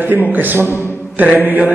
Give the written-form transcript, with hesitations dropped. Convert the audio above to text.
Decimos que son 3 millones.